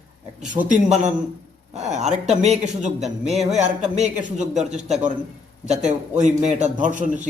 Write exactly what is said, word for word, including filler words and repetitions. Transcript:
একটা সতীন বানান, হ্যাঁ, আরেকটা মেয়েকে সুযোগ দেন, মেয়ে হয়ে আরেকটা মেয়েকে সুযোগ দেওয়ার চেষ্টা করেন, যাতে ওই মেয়েটা ধর্ষণের।